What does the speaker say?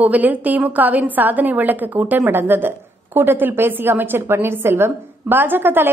கோவிலில் திமுகவின் சாதனை விளக்க கூட்டம் நடந்தது. கூட்டத்தில் பேசிய அமைச்சர் பன்னீர்செல்வம், பாஜக தலைவர்.